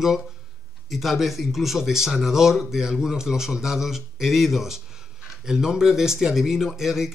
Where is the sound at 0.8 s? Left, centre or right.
Centre.